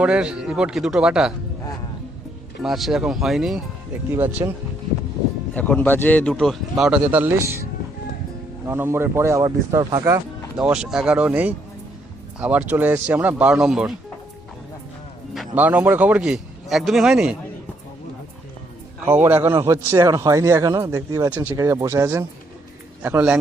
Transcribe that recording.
নম্বরের রিপোর্ট কি? দুটো বাটা মাছ সেরকম হয়নি, দেখতেই পাচ্ছেন। এখন বাজে 2টো 12টা 43। 9 নম্বরের পরে আবার বিস্তার ফাঁকা, 10 11 নেই। আবার চলে এসেছি আমরা 12 নম্বর। 12 নম্বরের খবর কি? একদমই হয়নি খবর, এখনও হচ্ছে, এখনও হয়নি এখনও। দেখতেই পাচ্ছেন শিকারীরা বসে আছেন এখনও।